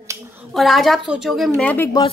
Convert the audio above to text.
और आज आप सोचोगे मैं बिग बॉस।